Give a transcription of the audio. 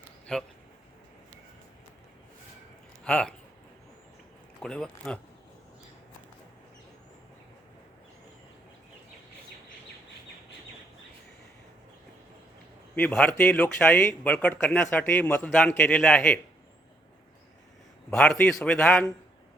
हो, हां, कुठे बा? हां. मी भारतीय लोकशाही बळकट करण्यासाठी मतदान केलेले आहे. भारतीय संविधान.